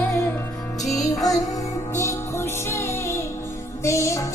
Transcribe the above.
जीवन की खुशी देती।